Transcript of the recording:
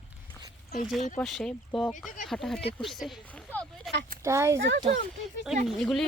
এই যে এই পাশে বক হাঁটাহাঁটি করছে। তাই এগুলি।